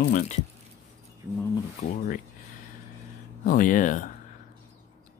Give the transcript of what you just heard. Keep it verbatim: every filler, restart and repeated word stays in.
Moment. Your moment of glory. Oh, yeah.